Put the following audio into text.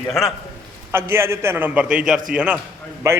ہنا۔ اگے آ جو 3 نمبر تے جرسی، ہنا بائی۔